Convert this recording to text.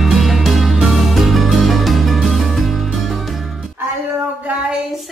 Hello guys.